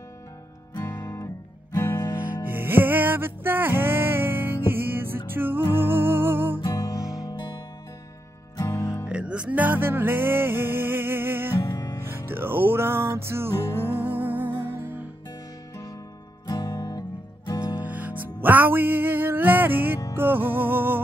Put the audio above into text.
Everything is the truth, and there's nothing left to hold on to. So I will let it go.